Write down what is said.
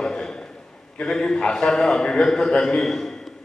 किनकि भाषा का अभिव्यक्त करने।